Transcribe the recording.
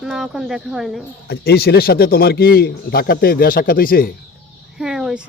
না, এখন দেখা হয়নি। আচ্ছা, এই ছেলের সাথে তোমার কি ঢাকাতে দেয়া সাক্ষাৎ হয়েছে? হ্যাঁ, হয়েছে।